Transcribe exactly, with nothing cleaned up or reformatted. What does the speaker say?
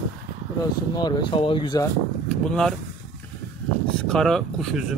Burası Norveç. Hava güzel. Bunlar kara kuş üzümü.